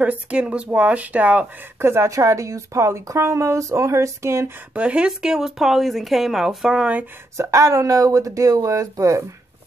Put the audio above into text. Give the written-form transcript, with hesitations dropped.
Her skin was washed out because I tried to use Polychromos on her skin, but his skin was Poly's and came out fine. So I don't know what the deal was, but.